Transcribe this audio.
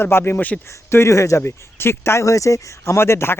বাবরি মসজিদ তৈরি হয়ে যাবে। ঠিক তাই হয়েছে আমাদের ঢাকা।